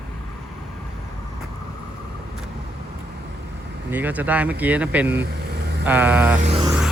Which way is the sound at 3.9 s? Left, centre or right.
Centre.